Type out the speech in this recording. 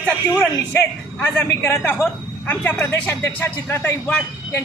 तीव्र निषेध आज आम्ही करत आहोत. आमच्या प्रदेश अध्यक्षा चित्राताई वाघ.